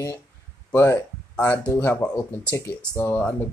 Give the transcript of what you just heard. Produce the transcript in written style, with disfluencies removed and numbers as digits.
But I do have an open ticket, so I